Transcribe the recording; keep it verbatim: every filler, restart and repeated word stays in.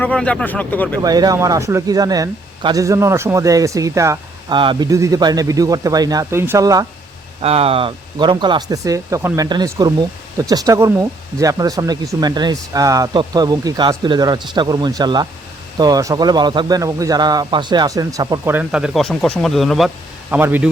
মনে করেন যে আপনারা শনাক্ত করবেন। বা এরা আমার আসলে কি জানেন, কাজের জন্য অনেক সময় দেখা গেছে কি তা ভিডিও দিতে পারি না, ভিডিও করতে পারি না। তো ইনশাল্লাহ গরমকাল আসতেছে, তখন মেনটেন্যান্স করবো। তো চেষ্টা করবো যে আপনাদের সামনে কিছু মেনটেন্যান্স তথ্য এবং কি কাজ তুলে ধরার চেষ্টা করবো ইনশাল্লাহ। তো সকলে ভালো থাকবেন এবং কি যারা পাশে আসেন, সাপোর্ট করেন, তাদেরকে অসংখ্য অসংখ্য ধন্যবাদ। আমার ভিডিও।